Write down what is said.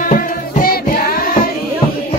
से प्यारी।